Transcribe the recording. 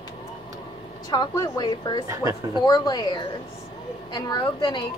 Chocolate wafers with 4 layers, enrobed in a